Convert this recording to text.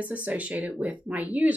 Is associated with my user.